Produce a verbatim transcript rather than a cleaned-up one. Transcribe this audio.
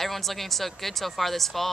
Everyone's looking so good so far this fall.